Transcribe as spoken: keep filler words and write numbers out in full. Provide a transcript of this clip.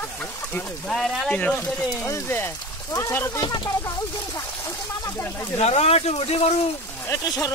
একটু।